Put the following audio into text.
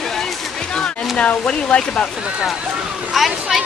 And what do you like about Finlacrosse? I just like